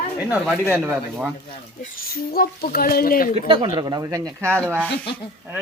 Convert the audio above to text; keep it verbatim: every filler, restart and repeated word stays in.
என்ன ஒரு வடிவேலு பாருங்க. சிவப்பு கலர்ல. கிட்ட கொண்டு இருக்கணும் அப்படி கொஞ்சம் காதுவா.